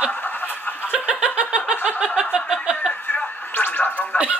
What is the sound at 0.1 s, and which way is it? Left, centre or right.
Snicker, left.